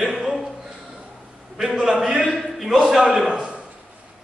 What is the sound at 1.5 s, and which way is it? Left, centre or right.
Speech, centre.